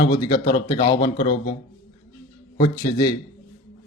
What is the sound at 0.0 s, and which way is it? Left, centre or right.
Speech, centre.